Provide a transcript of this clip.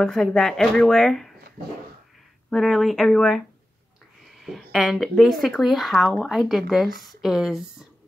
Looks like that everywhere. Literally everywhere. And basically how I did this is